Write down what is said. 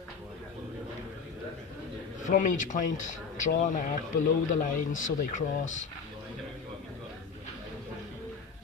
From each point, draw an arc below the lines so they cross.